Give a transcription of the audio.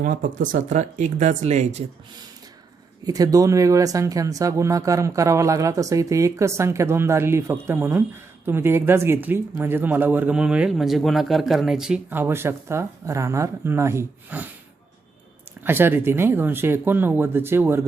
फक्त 17 एकदाच लिहायचे. इथे दोन वेगवेगळ्या संख्यांचा गुणाकार करावा लागला, तसं इथे एकच संख्या दोनदा आलेली फक्त, म्हणून तुम्ही ते एकदाच घेतली म्हणजे तुम्हाला वर्गमूळ मिळेल, म्हणजे गुणाकार करण्याची आवश्यकता राहणार नाही. अशा रीतीने 289चे वर्ग.